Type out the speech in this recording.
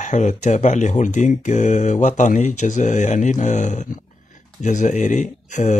تابع ل holding وطني يعني جزائري.